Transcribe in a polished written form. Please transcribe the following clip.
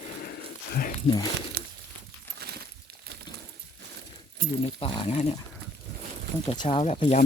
เฮ้ยเหนื่อย อยู่ในป่านะเนี่ย ตั้งแต่เช้าแล้วพยายาม